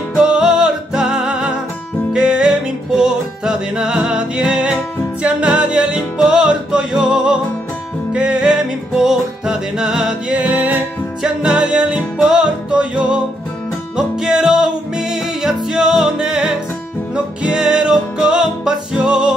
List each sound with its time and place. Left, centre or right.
0.2 s music: centre
10.3 s music: centre
11.2 s music: centre